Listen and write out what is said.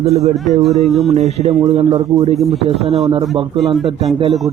మొదలు పెడితే ఊరేగింపు నెక్స్ట్ డే 3 గంటల వరకు ఊరేగింపు చేస్తూనే ఉన్నారు. భక్తులంతా టెంకాయలు.